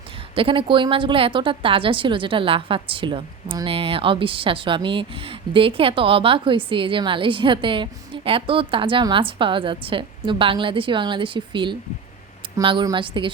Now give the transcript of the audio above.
তো এখানে কই মাছগুলো এতটা তাজা ছিল যেটা লাফাচ্ছিল, মানে অবিশ্বাস্য। আমি দেখে এত অবাক হয়েছি যে মালয়েশিয়াতে এত তাজা মাছ পাওয়া যাচ্ছে। বাংলাদেশি বাংলাদেশি ফিল, মাগুর মাছ থেকে।